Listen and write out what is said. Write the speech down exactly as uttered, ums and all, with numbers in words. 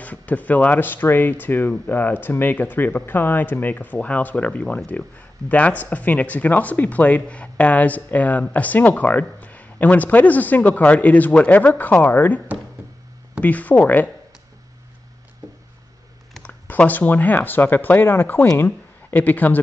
To fill out a straight, to, uh, to make a three of a kind, to make a full house, whatever you want to do. That's a phoenix. It can also be played as um, a single card. And when it's played as a single card, it is whatever card before it plus one half. So if I play it on a queen, it becomes a